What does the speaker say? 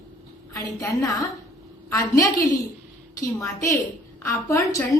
आणि त्यांना आज्ञा केली की माते, आपण चंड.